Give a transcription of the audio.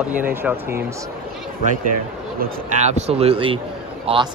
The NHL teams right there. Looks absolutely awesome.